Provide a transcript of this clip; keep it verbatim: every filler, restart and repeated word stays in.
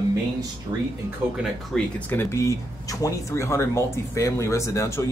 Main Street in Coconut Creek. It's gonna be twenty-three hundred multifamily residential.